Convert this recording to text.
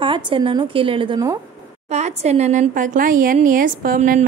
Parts என்னன்னு கீழே எழுதணும். பார்ட்ஸ் என்னென்னு பார்க்கலாம். NS permanent.